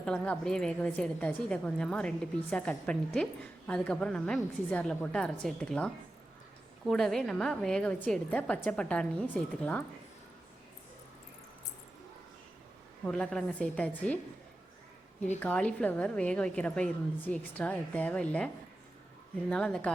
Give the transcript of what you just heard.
உருளைக்கிழங்கு அப்படியே வேக வச்சு எடுத்தாச்சு. இதை கொஞ்சமாக 2 பீஸாக கட் பண்ணிவிட்டு அதுக்கப்புறம் நம்ம மிக்சி ஜாரில் போட்டு அரைச்சி எடுத்துக்கலாம். கூடவே நம்ம வேக வச்சு எடுத்த பச்சை பட்டாணியும் சேர்த்துக்கலாம். உருளைக்கிழங்கு சேர்த்தாச்சு. இது காலிஃப்ளவர் வேக வைக்கிறப்ப இருந்துச்சு எக்ஸ்ட்ரா, அது தேவையில்லை. இருந்தாலும் அந்த